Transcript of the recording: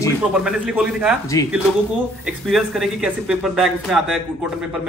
Proper मैंने इसलिए खोल के दिखाया कि लोगों को एक्सपीरियंस करे कि कैसे पेपर बैग उसमें आता है, कॉटन पेपर में।